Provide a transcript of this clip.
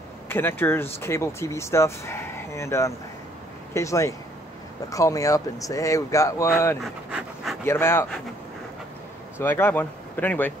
Connectors, cable TV stuff, and occasionally they'll call me up and say, hey, we've got one, and get them out. So I grab one. But anyway,